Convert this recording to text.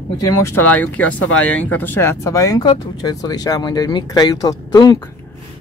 Úgyhogy most találjuk ki a szabályainkat, a saját szabályainkat, úgyhogy Zoli is elmondja, hogy mikre jutottunk.